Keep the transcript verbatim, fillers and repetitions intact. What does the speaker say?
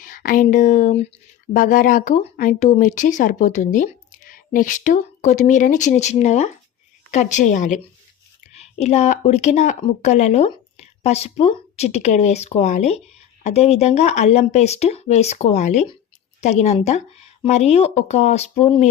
And బగారాకు and two మిర్చి సరిపోతుంది. Next కొత్తిమీరని చిన్న చిన్నగా కట్ చేయాలి. ఇలా ఉడికిన ముక్కలలో పసుపు చిటికెడు వేసుకోవాలి. అదేవిధంగా అల్లం పేస్ట్ వేసుకోవాలి తగినంత. మరియు ఒక స్పూన్.